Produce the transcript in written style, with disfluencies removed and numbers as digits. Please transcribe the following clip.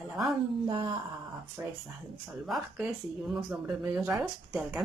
Lavanda, a fresas salvajes y unos nombres medio raros, te alcanza.